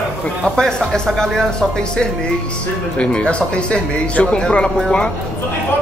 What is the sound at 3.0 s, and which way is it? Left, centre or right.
Speech, centre.